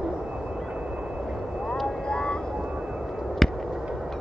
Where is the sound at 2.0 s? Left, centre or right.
Left.